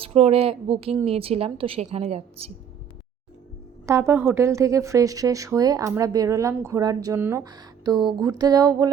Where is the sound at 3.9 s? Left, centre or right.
Centre.